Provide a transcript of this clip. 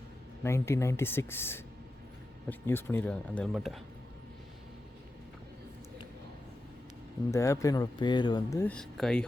1996 வரைக்கும் யூஸ் பண்ணியிருக்காங்க அந்த ஹெல்மெட்டை. இந்த ஏர்ப்ளேனோட பேர் வந்து ஸ்கை.